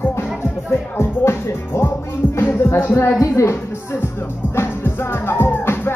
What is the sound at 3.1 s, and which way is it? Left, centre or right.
Music, left.